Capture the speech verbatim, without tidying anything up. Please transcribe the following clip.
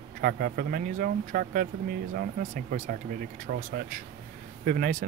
Trackpad for the menu zone, trackpad for the media zone, and a Sync voice activated control switch. We have a nice